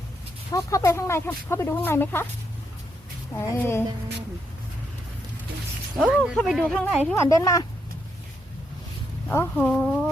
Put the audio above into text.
เข้าไปข้างในครับเข้าไปดูข้างในไหมคะ เออ โอ้เข้าไปดูข้างในพี่หวานเดินมา โอ้โห